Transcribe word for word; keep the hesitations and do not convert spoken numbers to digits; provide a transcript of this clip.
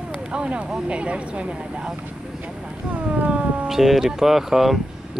Oh no, okay, they're swimming like that. Okay, never mind. Черепаха.